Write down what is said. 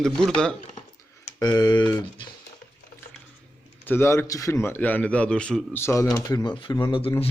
Burada tedarikçi firma, yani daha doğrusu sağlayan firma, firmanın adını